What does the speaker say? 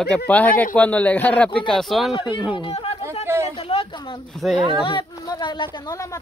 Lo que pasa es que cuando le agarra picazón. Es que loca, man. Sí. No, la que no la